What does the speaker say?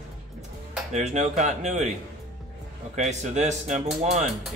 There's no continuity. Okay, so this number one